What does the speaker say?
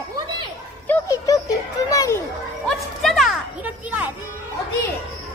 어디? 저기, 저기, 두 마리. 어, 진짜다. 이거 찍어야지. 어디?